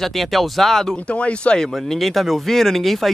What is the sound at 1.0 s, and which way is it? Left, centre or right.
Speech, left.